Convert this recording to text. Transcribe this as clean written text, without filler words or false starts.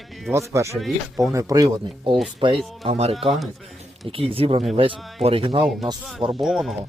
21 рік, повноприводний Allspace, американець, який зібраний весь по оригіналу, у нас фарбованого.